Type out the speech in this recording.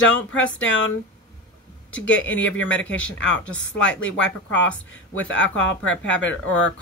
Don't press down to get any of your medication out. Just slightly wipe across with alcohol prep pad or a